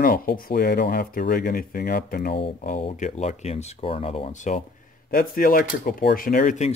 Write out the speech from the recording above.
Hopefully I don't have to rig anything up and I'll get lucky and score another one. So that's the electrical portion. Everything.